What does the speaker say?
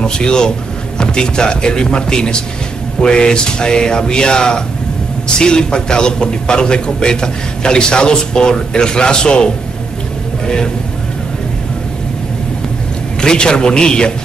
Reconocido artista Elvis Martínez, pues había sido impactado por disparos de escopeta realizados por el raso Richard Bonilla.